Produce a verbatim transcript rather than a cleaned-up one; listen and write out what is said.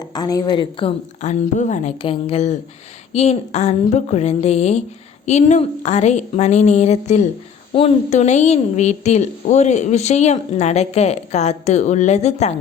அனைவருக்கும் அன்பு வணக்கங்கள். என் அன்பு குழந்தையே, இன்னும் அரை மணி நேரத்தில் உன் துணையின் வீட்டில் ஒரு விஷயம் நடக்க காத்து உள்ளது. தங்க.